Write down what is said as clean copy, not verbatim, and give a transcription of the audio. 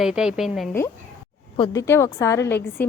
అయితే అయిపోయిందండి. పొద్దుటే ఒకసారి లెగిసి.